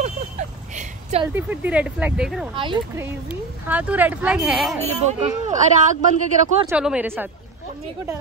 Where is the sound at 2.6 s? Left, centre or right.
Centre.